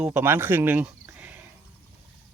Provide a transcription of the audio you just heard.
ประมาณครึ่งหนึ่ง